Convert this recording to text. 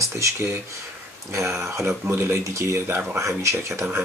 هستش که حالا مدل های دیگه در واقع همین شرکت هم.